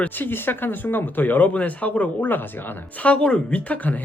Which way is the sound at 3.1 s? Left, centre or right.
Left.